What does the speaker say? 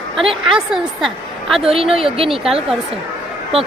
અને આ સંસ્થા આ દોરીનો યોગ્ય નિકાલ કરશે.